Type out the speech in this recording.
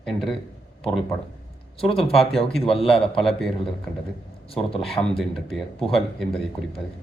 என்று பொருள்படும். சூரத்துல் ஃபாத்தியாவுக்கு இது வல்லாத பல பெயர்கள் இருக்கின்றது. சூரத்துல் ஹம்த் என்ற பெயர், புகழ் என்பதை குறிப்பது.